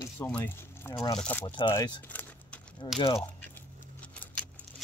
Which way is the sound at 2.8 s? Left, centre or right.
Left.